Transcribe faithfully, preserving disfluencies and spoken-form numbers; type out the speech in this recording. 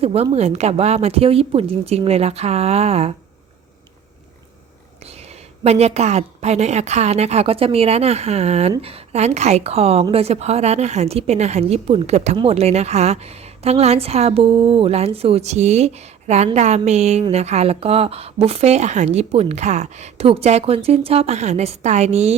สึกว่าเหมือนกับว่ามาเที่ยวญี่ปุ่นจริง ๆ เลยล่ะค่ะ บรรยากาศภายในอาคารนะคะ ก็จะมีร้านอาหาร ร้านขายของโดยเฉพาะร้านอาหารที่เป็นอาหารญี่ปุ่นเกือบทั้งหมดเลยนะคะ ทั้งร้านชาบู ร้านซูชิ ร้านราเมงนะคะ แล้วก็บุฟเฟ่อาหารญี่ปุ่นค่ะ ถูกใจคนชื่นชอบอาหารในสไตล์นี้